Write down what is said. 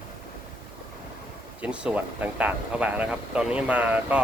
ชิ้นส่วนต่างๆ เข้ามานะครับ ตอนนี้มาก็